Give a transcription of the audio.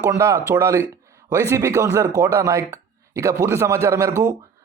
చూడాలి. YCP councillor quota Naik. ఇక పూర్తి సమాచారం మేరకు.